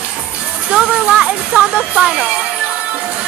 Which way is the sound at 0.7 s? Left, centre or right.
Right.